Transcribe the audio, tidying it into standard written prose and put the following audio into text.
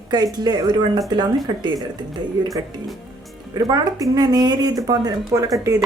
കയറ്റിൽ ഒരു വണ്ണത്തിലാണ് കട്ട് ചെയ്തെടുത്തിട്ടുണ്ട്. ഈ ഒരു കട്ടിയിൽ ഒരുപാട് പിന്നെ നേരെ ഇത് പോലെ കട്ട് ചെയ്ത്.